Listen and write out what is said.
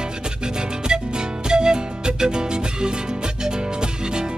(no speech)